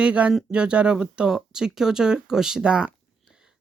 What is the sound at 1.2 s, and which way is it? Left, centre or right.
Speech, centre.